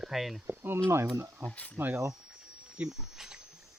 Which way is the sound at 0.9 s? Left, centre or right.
Right.